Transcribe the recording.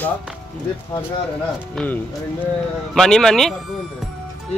बे पार्कआ आरोना ओरैनो। मानि?